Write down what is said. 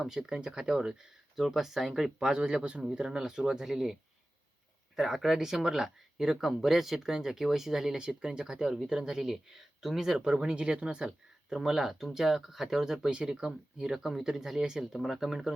शेतकऱ्यांच्या खात्यावर जवळपास सायंकाळी 5 वाजल्यापासून वितरणाला सुरुवात झालेली आहे. तर 11 डिसेंबरला ही रक्कम बऱ्याच शेतकऱ्यांच्या KYC झालेल्या शेतकऱ्यांच्या खात्यावर वितरण झालेली आहे. तुम्ही जर परभणी जिल्ह्यातून असाल तर मला तुमच्या खात्यावर जर पैसे ही रक्कम वितरित झाली असेल तर मला कमेंट करून.